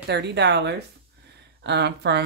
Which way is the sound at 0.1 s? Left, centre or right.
Right.